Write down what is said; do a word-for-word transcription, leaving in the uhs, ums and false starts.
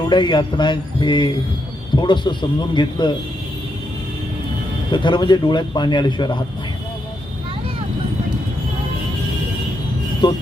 एवढ्या यातना आहेत हे थोडंसं समजून घेतलं तर खरं म्हणजे डोळ्यात पाणी आल्याशिवाय राहत नाही. तो.